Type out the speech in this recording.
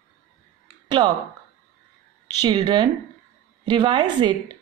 Clock. Children, revise it.